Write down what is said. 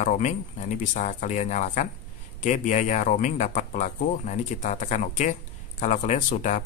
Roaming. Nah, ini bisa kalian nyalakan. Oke, biaya roaming dapat berlaku. Nah, ini kita tekan oke. Kalau kalian sudah